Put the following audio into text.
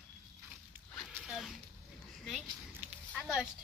Me. And those.